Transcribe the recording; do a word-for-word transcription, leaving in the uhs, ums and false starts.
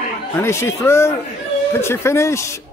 And is she through? Can she finish?